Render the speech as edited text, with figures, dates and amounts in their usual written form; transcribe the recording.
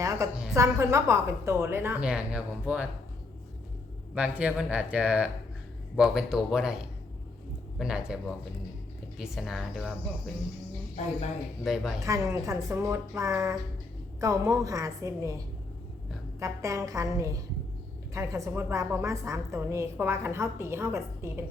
แล้วก็ซ้ำเพิ่นมาบอกเป็นโตเลยเนาะ แม่นครับผมเพราะว่าบางเที่ยเพิ่นอาจจะบอกเป็นตัวบ่ได้เพิ่นอาจจะบอกเป็นปริศนาหรือว่าบอกเป็น ใบใบ ใบ คันสมมติว่า9:50นี่ ครับ กับแต่งคันนี่คันสมมติว่าบ่มาสามตัวนี้เพราะว่าคันเฮาตีเฮาก็ตีเป็น